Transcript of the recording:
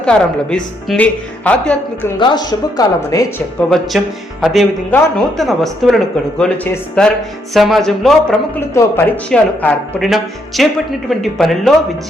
సహకారం లభిస్తుంది. ఆధ్యాత్మికంగా శుభకాలమనే చెప్పవచ్చు. అదేవిధంగా నూతన వస్తువులను కొనుగోలు చేస్తారు. సమాజంలో ప్రముఖులతో పరిచయాలు ఏర్పడిన చేపట్టినటువంటి పనుల్లో విజయం.